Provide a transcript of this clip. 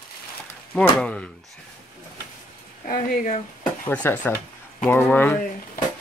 More bones. Oh, here you go. What's that stuff? More worm?